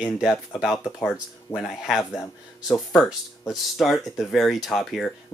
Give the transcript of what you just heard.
In depth about the parts when I have them. So first, let's start at the very top here.